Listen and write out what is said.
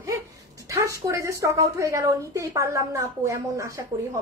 হ্যাঁ, ঠাস করে যে স্টক আউট হয়ে গেল, নিতেই পারলাম না আপু, এমন আশা করি।